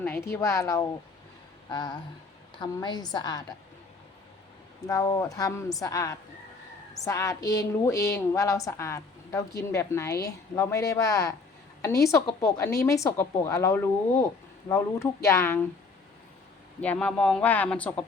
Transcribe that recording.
ไหนที่ว่าเรา ทำไม่สะอาดอะ เราทำสะอาด สะอาดเองรู้เองว่าเราสะอาด เรากินแบบไหน เราไม่ได้ว่า อันนี้สกปรกอันนี้ไม่สกปรกอะเรารู้ เรารู้ทุกอย่าง อย่ามามองว่ามันสก